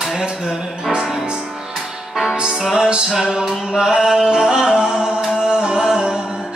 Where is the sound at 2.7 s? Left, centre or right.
Right.